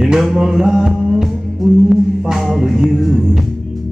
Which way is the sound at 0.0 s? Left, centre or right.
Centre.